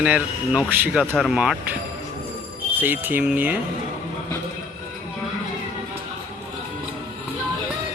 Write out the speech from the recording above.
নকশিকাঁথার মাঠ, সেই থিম নিয়ে।